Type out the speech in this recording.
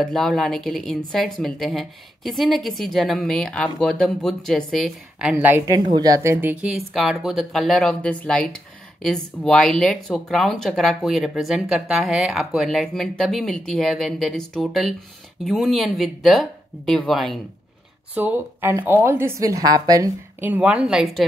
बदलाव लाने के लिए इंसाइट्स मिलते हैं। किसी न किसी जन्म में आप गौतम बुद्ध जैसे एनलाइटेंड हो जाते हैं। देखिए इस कार्ड को, the colour of this light is violet, so crown chakra को ये रिप्रेजेंट करता है। आपको एनलाइटमेंट तभी मिलती है when there is total union with the divine. So and all this will happen in one lifetime.